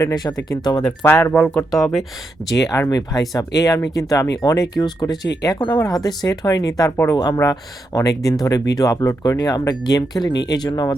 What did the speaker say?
সাথে কিন্তু আমাদের ফায়ার বল করতে হবে। যে আর্মি ভাই সাব, এই আর্মি কিন্তু আমি অনেক ইউজ করেছি, এখন আমার হাতে সেট হয়নি, তারপরেও আমরা অনেক দিন ধরে ভিডিও আপলোড করিনি, আমরা গেম খেলিনি, এই জন্য আমাদের।